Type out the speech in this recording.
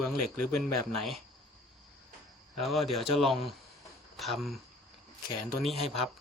ฟืองเหล็กหรือเป็นแบบไหน แล้วก็เดี๋ยวจะลอง ทำ แขนตัวนี้ให้พับ